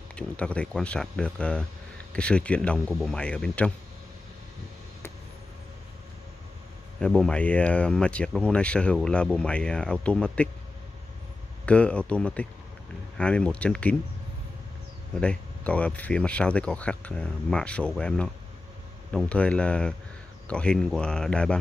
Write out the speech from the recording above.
Chúng ta có thể quan sát được cái sự chuyển động của bộ máy ở bên trong. Bộ máy mà chiếc đồng hồ này sở hữu là bộ máy automatic, cơ automatic, 21 chân kính. Ở đây có ở phía mặt sau thì có khắc mã số của em nó, đồng thời là có hình của đại bàng.